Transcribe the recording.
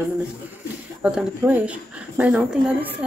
Né? Voltando pro eixo. Mas não tem dado certo.